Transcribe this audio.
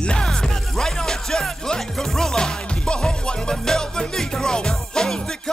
Right on, just Black Gorilla. Behold what befell the Negro. Holds it.